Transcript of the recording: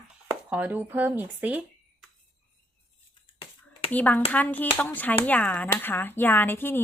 ขอดูเพิ่มอีกสิ มีบางท่านที่ต้องใช้ยานะคะ ยาในที่นี้